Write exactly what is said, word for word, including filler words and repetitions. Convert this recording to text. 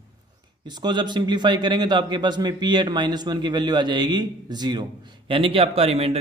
इसको जब सिंप्लीफाई करेंगे तो आपके पास में P eight minus one की वैल्यू आ जाएगी जीरो, यानी कि आपका रिमाइंडर।